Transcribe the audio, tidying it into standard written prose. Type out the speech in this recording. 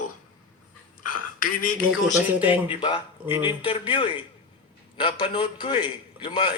Kay Nikki Nikki Coseteng. Coseteng, di ba? In-interview eh. Napanood ko eh.